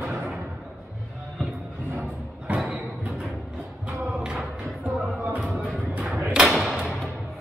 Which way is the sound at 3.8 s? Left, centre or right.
Centre.